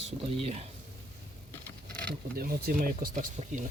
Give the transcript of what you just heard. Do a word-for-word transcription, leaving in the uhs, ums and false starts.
Сюди є. Ну, подивимо, ці ми якось так спокійно.